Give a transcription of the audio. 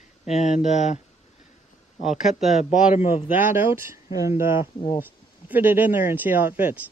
And I'll cut the bottom of that out and we'll fit it in there and see how it fits.